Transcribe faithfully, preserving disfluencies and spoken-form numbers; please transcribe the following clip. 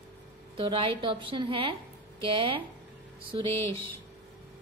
तो right option है कै सुरेश।